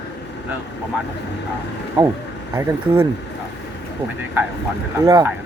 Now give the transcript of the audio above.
เลิกประมาณ6 โมงเช้า เอ้าขายกลางคืน ครับไม่ได้ขายกลางวันเป็นหลัก เหรอ ขาย